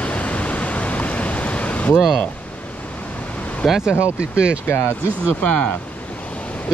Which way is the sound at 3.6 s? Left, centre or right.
Centre.